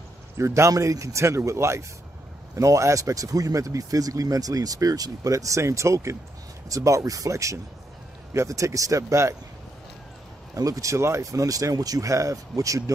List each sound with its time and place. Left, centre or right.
0.4 s speech: right
10.5 s speech: right